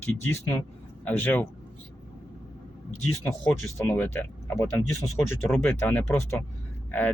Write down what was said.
Які дійсно вже дійсно хочуть встановити, або там дійсно хочуть робити, а не просто.